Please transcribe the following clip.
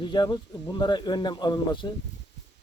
Ricamız bunlara önlem alınması.